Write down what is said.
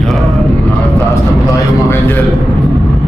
Yan, nakataas na po tayo mga angel.